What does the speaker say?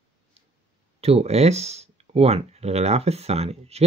2s1 الغلاف الثاني.